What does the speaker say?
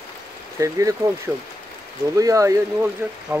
Sevgili komşum, dolu yağıyor, ne olacak?